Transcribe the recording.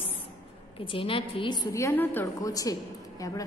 કે જેનાથી સૂર્યનો તડકો છે એ આપણા